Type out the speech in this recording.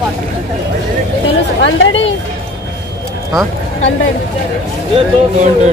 चलो 100. हाँ. 100.